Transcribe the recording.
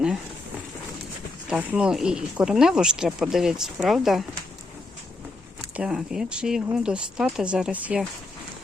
Так, ну і кореневу ж треба подивитися, правда? Так, як же його достати? Зараз я.